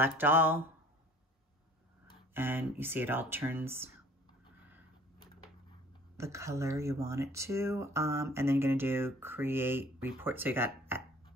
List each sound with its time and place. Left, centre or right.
0.0 s speech: centre
2.3 s speech: centre
6.1 s speech: centre